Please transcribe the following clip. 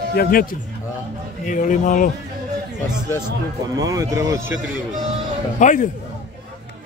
Jagnjetinu. Nije li malo? Pa sve skupa. Pa malo je trebalo 4 da bude. Ajde!